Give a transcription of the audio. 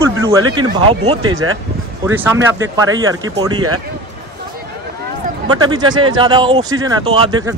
Blue है, लेकिन भाव बहुत तेज है। और ये सामने आप देख पा रहे हैं ये हर की पौड़ी है, बट अभी जैसे ज़्यादा ऑफ सीजन है तो आप देख सकते।